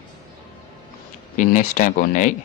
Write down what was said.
ပြီး next step ကိုနှိပ်။